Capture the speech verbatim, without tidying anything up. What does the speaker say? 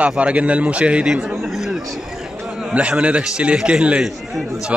راه قلنا للمشاهدين ملح من هذاك الشيء اللي كاين لي.